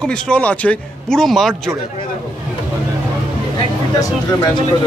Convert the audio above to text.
Stall আছে পুরো মাঠ জুড়ে।